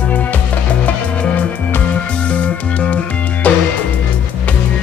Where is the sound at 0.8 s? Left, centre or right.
Left.